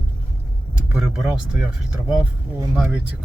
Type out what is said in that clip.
Перебирав, стояв, фільтрував. Навіть.